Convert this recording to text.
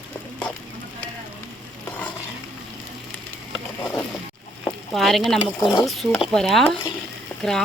பாருங்கள், நமக்கு வந்து சூப்பராக.